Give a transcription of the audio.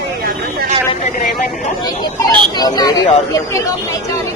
Lady.